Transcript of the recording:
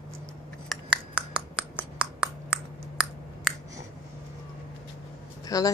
好了。